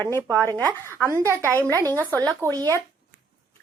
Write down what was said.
பண்ணி பாருங்க. அந்த டைம்ல நீங்க சொல்லக்கூடிய